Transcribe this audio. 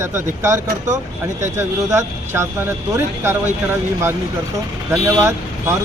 त्याचा धिक्कार करतो आणि त्याच्या विरोधात शासनाने त्वरित कारवाई करावी ही मागणी करतो. धन्यवाद. फारुख.